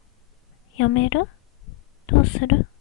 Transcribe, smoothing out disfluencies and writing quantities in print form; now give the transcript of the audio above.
やめる？どうする？